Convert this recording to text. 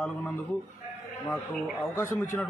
పాల్గొన్నందుకు మాకు అవకాశం ఇచ్చిన.